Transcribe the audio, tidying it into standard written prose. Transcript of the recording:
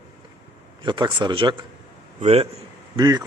Yatak saracak ve büyük.